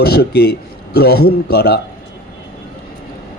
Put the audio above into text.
আদর্শকে গ্রহণ করা।